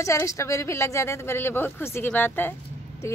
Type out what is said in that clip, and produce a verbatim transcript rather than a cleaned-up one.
चार स्ट्रॉबेरी भी लग जाते हैं तो मेरे लिए बहुत खुशी की बात है। तो।